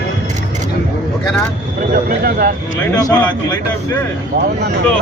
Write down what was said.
ఓకేనా? లైట్ ఆపితే.